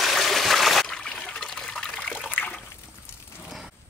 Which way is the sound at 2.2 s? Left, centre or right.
Left.